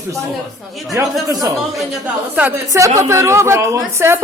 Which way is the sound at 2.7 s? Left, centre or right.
Right.